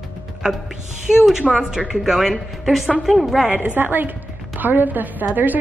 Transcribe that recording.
A huge monster could go in. There's something red. Is that like part of the feathers or